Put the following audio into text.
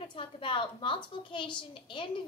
Going to talk about multiplication and